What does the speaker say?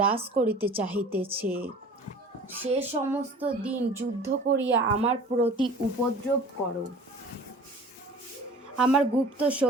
গ্রাস করিতে চাহিতেছে। সে সমস্ত দিন যুদ্ধ করিয়া আমার প্রতি উপদ্রব করো। আমার গুপ্ত।